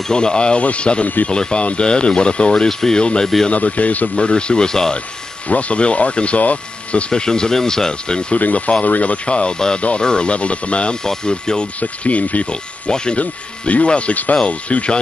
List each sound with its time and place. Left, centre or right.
0.1 s speech: left
1.0 s speech: left
1.3 s speech: left
3.5 s speech: left
4.2 s speech: left
5.5 s speech: left
7.1 s speech: centre
8.4 s speech: left
11.8 s speech: left
12.9 s speech: left
13.2 s speech: left